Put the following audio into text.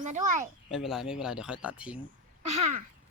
มาด้วย ไม่เป็นไรไม่เป็นไรเดี๋ยวค่อยตัดทิ้ง อ่า